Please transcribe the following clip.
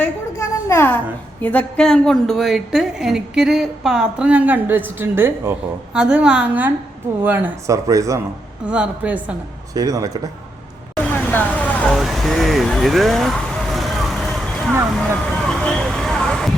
കൊടുക്കാനല്ല, ഇതൊക്കെ ഞാൻ കൊണ്ടുപോയിട്ട് എനിക്കൊരു പാത്രം ഞാൻ കണ്ടുവച്ചിട്ടുണ്ട്. ഓഹോ. അത് വാങ്ങാൻ പോവാണ്. സർപ്രൈസ് ആണോ? സർപ്രൈസാണ്. ശരി, നടക്കട്ടെ. വേണ്ട. ഓക്കെ, ഇത് ഞാൻ ഒന്ന് കട്ട്.